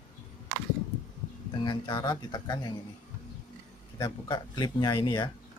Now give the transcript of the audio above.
Dengan cara ditekan yang ini. Kita buka klipnya ini ya.